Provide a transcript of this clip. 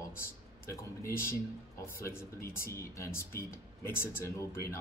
The combination of flexibility and speed makes it a no-brainer.